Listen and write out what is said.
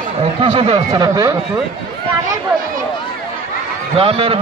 কি সেজে আসছেন আপনি? গ্রামের।